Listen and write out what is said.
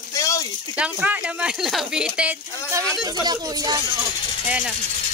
Langka naman, nabitin. Nabitin sila kuya. Ayan na.